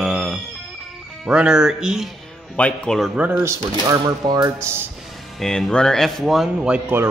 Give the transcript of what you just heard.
Runner E, white colored runners for the armor parts. And runner F1, white color.